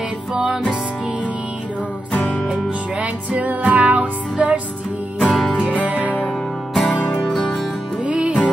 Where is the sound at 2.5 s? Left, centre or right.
Right.